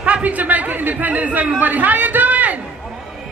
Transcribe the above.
Happy Jamaica Independence, everybody. How you doing?